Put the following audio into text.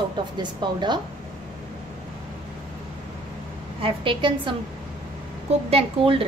Out of this powder, I have taken some cooked and cooled